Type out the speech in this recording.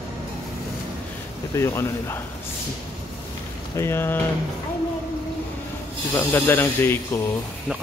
Ito yung ano nila. Ayan. Diba, ang ganda ng Jayco.